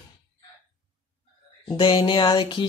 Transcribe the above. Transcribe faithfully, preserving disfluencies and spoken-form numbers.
D N A de.